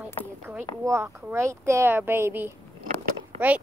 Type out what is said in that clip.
Might be a great walk right there, baby. Right.